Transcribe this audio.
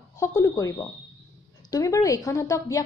সকলো কৰিব। তুমি বাৰু এইখন হাতক বিয়া।